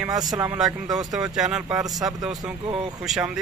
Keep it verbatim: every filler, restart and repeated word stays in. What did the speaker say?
अस्सलाम वालेकुम दोस्तों, चैनल पर सब दोस्तों को खुश आमदीद।